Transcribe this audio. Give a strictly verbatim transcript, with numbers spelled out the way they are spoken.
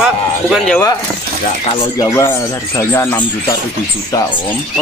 Bukan Jawa? Ya, kalau Jawa harganya enam juta tujuh juta, Om.